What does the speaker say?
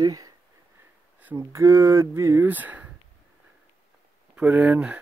Some good views. Put in